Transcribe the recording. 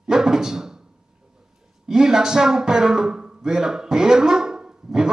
ఎప్పుడు ఇచ్చినావు? ఈ 1,32,000 పేర్లు.